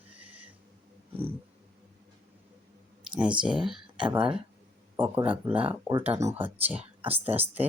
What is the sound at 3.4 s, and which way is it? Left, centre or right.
Speech, centre.